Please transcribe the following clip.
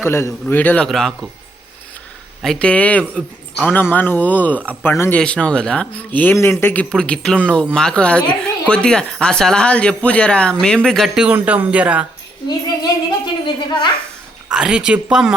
లేదు, వీడియోలోకి రాకు. అయితే అవునమ్మా, నువ్వు అప్పటి నుంచి చేసినావు కదా, ఏం తింటే ఇప్పుడు గిట్లున్నావు? మాకు కొద్దిగా ఆ సలహాలు చెప్పు జరా, మేము బి గట్టిగా ఉంటాం జరా. నేను తినే తిని మీరు తింటారా? అరే చెప్పమ్మా.